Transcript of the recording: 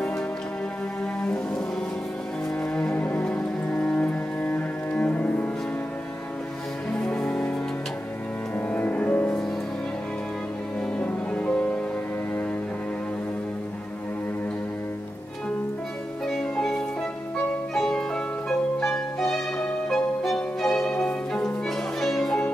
(no speech)